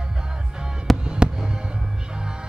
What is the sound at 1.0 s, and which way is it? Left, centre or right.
Fireworks, right.